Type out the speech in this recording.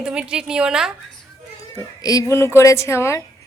তুমি ট্রিট নিও না। তো এই বুনু করেছে আমার।